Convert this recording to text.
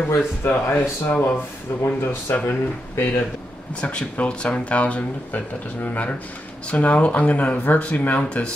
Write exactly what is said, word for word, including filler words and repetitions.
With the I S O of the Windows seven beta. It's actually built seven thousand, but that doesn't really matter. So now I'm gonna virtually mount this.